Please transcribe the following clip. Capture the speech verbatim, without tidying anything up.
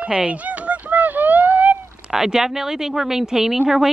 Okay. Did you lick my hand? I definitely think we're maintaining her weight.